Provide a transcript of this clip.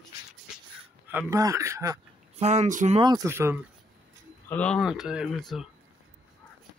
I'm back. I found some of them. I don't know.